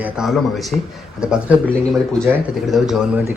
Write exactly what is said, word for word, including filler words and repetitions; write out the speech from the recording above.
आता आलो मगाशी. आता बाजूच्याच बिल्डिंगमध्ये पूजा आहे, तर तिकडे जाऊ, जेवण बिवण. तिकडे.